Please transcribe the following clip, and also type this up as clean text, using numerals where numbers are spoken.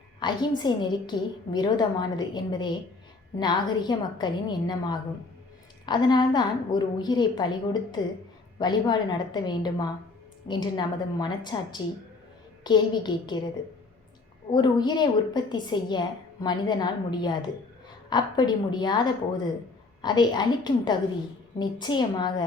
அகிம்சை நெருக்கி விரோதமானது என்பதே நாகரிக மக்களின் எண்ணமாகும். அதனால்தான் ஒரு உயிரை பலி கொடுத்து வழிபாடு நடத்த வேண்டுமா என்று நமது மனச்சாட்சி கேள்வி கேட்கிறது. ஒரு உயிரை உற்பத்தி செய்ய மனிதனால் முடியாது. அப்படி முடியாத போது அதை அழிக்கும் தகுதி நிச்சயமாக.